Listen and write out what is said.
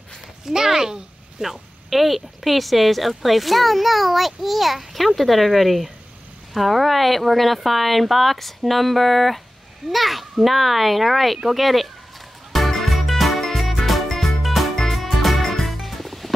9. 8. No, 8 pieces of play food. No, right here. I counted that already. All right, we're gonna find box number 9. 9. All right, go get it.